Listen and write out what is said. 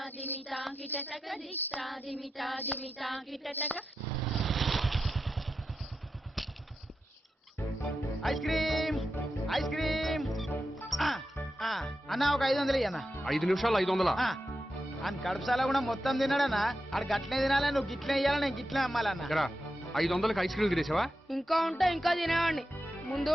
Ice cream, ice cream. అన్న ఒక 500 అన్న. 5 నిమిషాలు 500? అని కడుపుసాల కూడా మొత్తం తిన్నాడన్నా. ఆడు గట్లనే తినాలి, నువ్వు గిట్లనే ఇయ్యాలి, నేను గిట్లనే అమ్మాలన్నా. 500కి ఐస్ క్రీమ్ తినేసావా? ఇంకా ఉంటే ఇంకా తినేవాడిని. ముందు.